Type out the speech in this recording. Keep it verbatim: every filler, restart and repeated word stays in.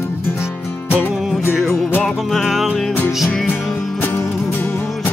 Oh yeah, walk a mile in your shoes.